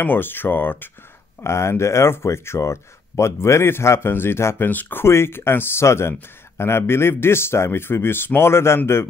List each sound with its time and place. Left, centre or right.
0.0 s speech: left
1.4 s speech: left
4.6 s speech: left
5.0 s speech: left